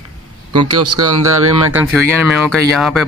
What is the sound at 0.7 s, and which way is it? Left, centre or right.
Speech, right.